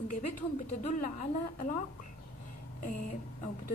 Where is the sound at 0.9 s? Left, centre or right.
Left.